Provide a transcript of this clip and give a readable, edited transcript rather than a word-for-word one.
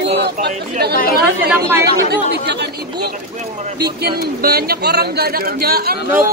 Pas persidangan kemarin, kebijakan Ibu bikin banyak orang nggak ada kerjaan, Bu.